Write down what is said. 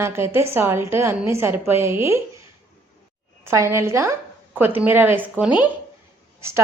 నాకైతే సాల్ట్ అన్నీ సరిపోయాయి. ఫైనల్గా కొత్తిమీర వేసుకొని.